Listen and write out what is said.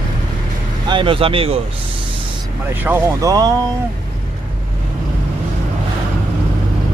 Aí, meus amigos, Marechal Rondon.